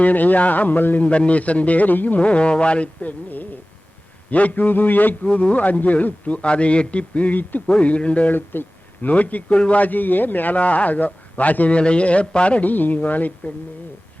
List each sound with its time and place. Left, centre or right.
0.0 s a man's voice: left